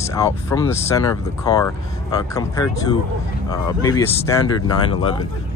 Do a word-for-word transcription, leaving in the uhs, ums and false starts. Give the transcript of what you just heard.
Out from the center of the car uh, compared to uh, maybe a standard nine eleven.